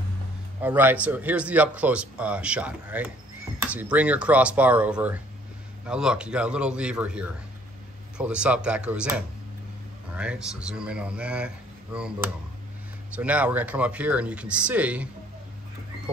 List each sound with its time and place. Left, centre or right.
0.6 s speech: centre